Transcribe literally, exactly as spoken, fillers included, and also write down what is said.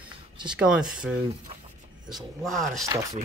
Just going through, there's a lot of stuff.